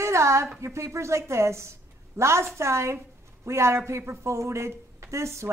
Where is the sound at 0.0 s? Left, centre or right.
Right.